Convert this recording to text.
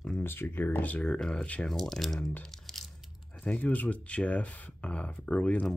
Mr. Gary's channel, and I think it was with Jeff early in the